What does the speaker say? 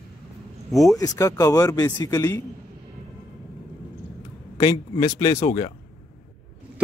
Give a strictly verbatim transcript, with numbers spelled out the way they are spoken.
वो इसका cover basically कहीं मिसप्लेस हो गया।